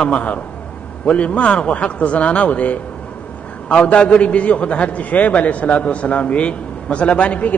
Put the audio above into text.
مهر، ولی مهر خو حق ته زنانه و دی، او دا ګړي بيزي خو د حضرت شعیب علیه الصلاة والسلام وی. مسله باندې.